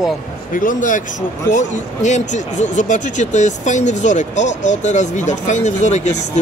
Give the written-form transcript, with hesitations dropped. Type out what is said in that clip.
Wygląda jak szkło i nie wiem, czy zobaczycie, to jest fajny wzorek. O, teraz widać, fajny wzorek jest z tyłu.